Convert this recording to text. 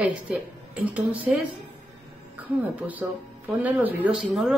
Entonces, ¿cómo me puso? Pone los videos, si no